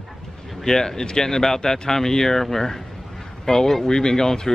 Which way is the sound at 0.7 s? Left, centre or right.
Centre.